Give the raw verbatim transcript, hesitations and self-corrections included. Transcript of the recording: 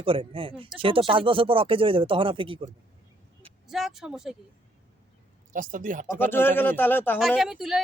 করেন, হ্যাঁ, হুম, তো সমস্যা সে তো পাঁচ বছর পর অকেজ হয়ে যাবে, তখন আপনি কি করবেন? যাক, সমস্যা কি? রাস্তা দিয়ে হাঁটতে পারবেন তাকে অকার্য হয়ে গেলে নিয়ে? তাহলে তাহলে তাকে আমি তুলে।